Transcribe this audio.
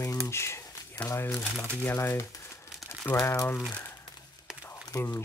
Orange, yellow, another yellow, brown, orange.